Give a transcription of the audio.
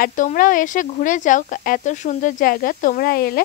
আর তোমরাও এসে ঘুরে যাও, এত সুন্দর জায়গা, তোমরা এলে।